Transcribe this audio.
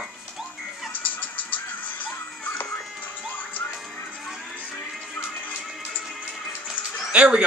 There we go.